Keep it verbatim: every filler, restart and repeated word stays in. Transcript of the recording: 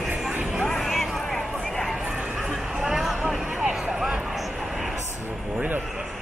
すごいな、これ。